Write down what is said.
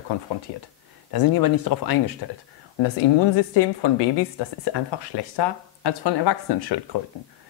Konfrontiert. Da sind die aber nicht drauf eingestellt. Und das Immunsystem von Babys, das ist einfach schlechter als von erwachsenen Schildkröten.